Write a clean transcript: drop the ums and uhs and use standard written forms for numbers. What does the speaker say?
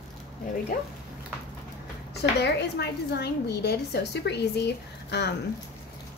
There we go. So there is my design weeded, so super easy.